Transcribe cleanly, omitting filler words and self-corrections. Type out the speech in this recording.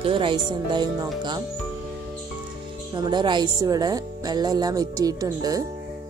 Rice എന്തായി നോക്കാം. നമ്മുടെ റൈസ് ഇവിടെ വെള്ളമെല്ലാം വറ്റിയിട്ടുണ്ട്.